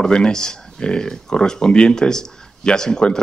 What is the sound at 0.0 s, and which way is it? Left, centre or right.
Speech, centre.